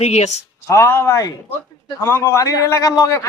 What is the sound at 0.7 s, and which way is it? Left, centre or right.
Speech, left.